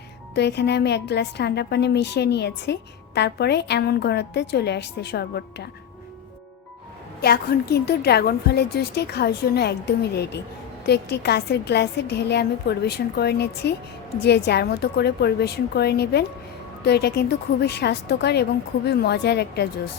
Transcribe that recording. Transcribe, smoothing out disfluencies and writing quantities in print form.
তো এখানে আমি এক গ্লাস ঠান্ডা পানি মিশিয়ে নিয়েছি, তারপরে এমন ঘনত্বে চলে আসছে শরবতটা। এখন কিন্তু ড্রাগন ফলের জুসটি খাওয়ার জন্য একদমই রেডি। তো একটি কাঁচের গ্লাসে ঢেলে আমি পরিবেশন করে নিচ্ছি, যে যার মতো করে পরিবেশন করে নেবেন। তো এটা কিন্তু খুবই স্বাস্থ্যকর এবং খুবই মজার একটা জুস।